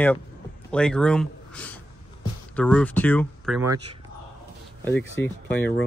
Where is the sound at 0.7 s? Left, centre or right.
Centre.